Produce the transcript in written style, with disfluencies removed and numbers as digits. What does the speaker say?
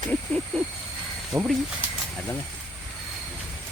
അവൻ പിടിക്കും. അല്ലെന്നേ.